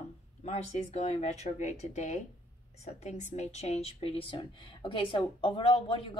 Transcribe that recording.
Mars is going retrograde today, so things may change pretty soon. Okay, so overall, what you